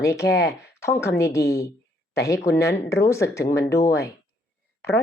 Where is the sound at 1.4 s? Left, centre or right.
Left.